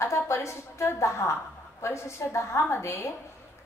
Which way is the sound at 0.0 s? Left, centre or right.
Left.